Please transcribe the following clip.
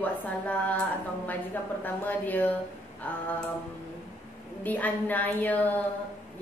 Buat salah atau majikan pertama dia dianiaya.